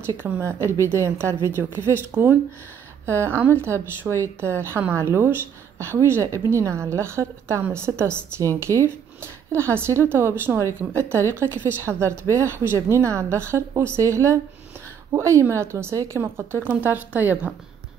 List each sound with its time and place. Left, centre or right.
0.2 s speech: right
3.1 s speech: right
16.6 s a woman's voice: right